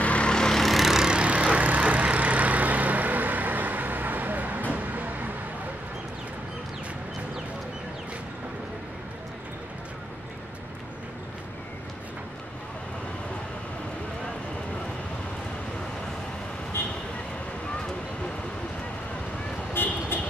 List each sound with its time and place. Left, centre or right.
0.0 s vehicle: left
0.3 s vehicle: centre
0.6 s vehicle: centre
0.9 s vehicle: centre
1.2 s vehicle: right
19.8 s vehicle: left